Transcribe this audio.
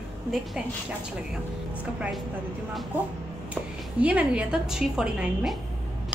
देखते हैं क्या अच्छा लगेगा। इसका प्राइस बता देती हूँ मैं आपको। ये मैंने लिया था 349 में।